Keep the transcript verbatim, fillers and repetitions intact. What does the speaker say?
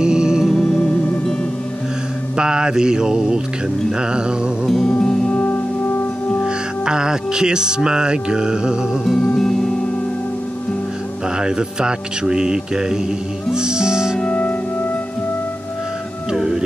By the old canal, I kiss my girl by the factory gates. Dirty.